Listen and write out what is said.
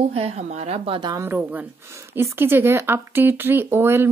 वो है हमारा बादाम रोगन। इसकी जगह आप tea tree oil.